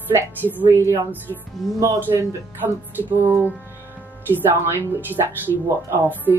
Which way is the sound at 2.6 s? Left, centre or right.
Right.